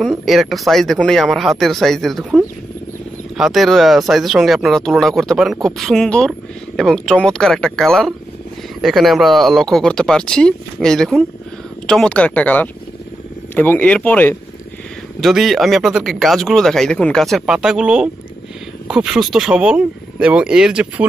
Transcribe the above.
এর একটা সাইজ দেখুন, এই আমার হাতের সাইজের দেখুন, হাতের সাইজের সঙ্গে আপনারা তুলনা করতে পারেন। খুব সুন্দর এবং চমৎকার একটা কালার এখানে আমরা লক্ষ্য করতে পারছি। এই দেখুন চমৎকার একটা কালার। এবং এরপরে যদি আমি আপনাদেরকে গাছগুলো দেখাই, দেখুন গাছের পাতাগুলো খুব সুস্থ সবল এবং এর যে ফুল।